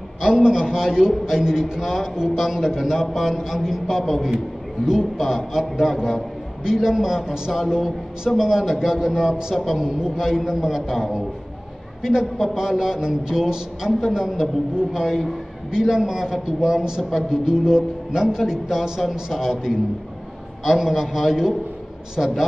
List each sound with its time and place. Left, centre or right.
0.2 s a man's voice: centre
9.6 s a man's voice: centre
9.8 s a man's voice: centre
10.1 s a man's voice: centre
20.6 s a man's voice: centre